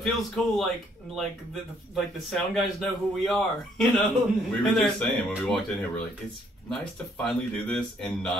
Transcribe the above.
Feels cool, like the sound guys know who we are, you know? We were just saying when we walked in here, we're like, it's nice to finally do this and not.